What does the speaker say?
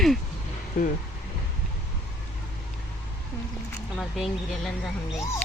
আমার ব্যাং ঘিরে লেন যখন দেয়।